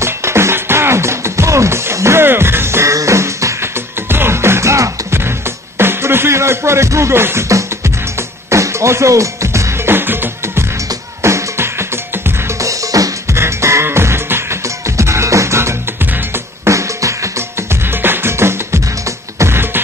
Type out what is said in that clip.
Yeah. Good to see you tonight, Freddy Krueger. Also,